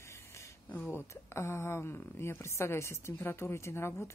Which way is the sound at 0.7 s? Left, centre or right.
Left.